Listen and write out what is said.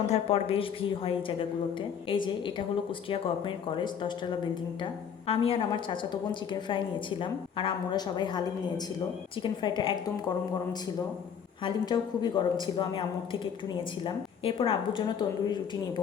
সন্ধ্যার পর বেশ ভিড় হয় এই জায়গাগুলোতে। এই যে এটা হলো কুষ্টিয়া গভর্নমেন্ট কলেজ, 10তলা বিল্ডিংটা। আমি আর আমার চাচাতো বোন চিকেন ফ্রাই নিয়েছিলাম, আর আম্মুরা সবাই হালিম নিয়েছিল। চিকেন ফ্রাইটা একদম গরম গরম ছিল, হালিমটাও খুবই গরম ছিল। আমি আম্মুর থেকে একটু নিয়েছিলাম। এরপর আব্বুর জন্য তন্দুরি রুটি নিব।